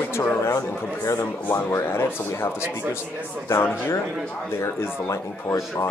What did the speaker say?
Quick turn around and compare them while we're at it. So we have the speakers down here. There is the lightning port on.